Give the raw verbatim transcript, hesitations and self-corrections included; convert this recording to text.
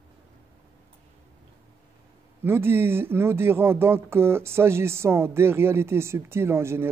Nous, dis- nous dirons donc que s'agissant des réalités subtiles en général,